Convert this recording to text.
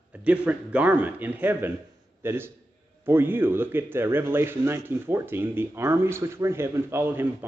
A different garment in heaven that is for you. Look at Revelation 19:14. The armies which were in heaven followed him.